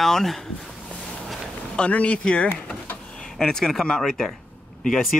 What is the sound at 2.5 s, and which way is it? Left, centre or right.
Vehicle, left.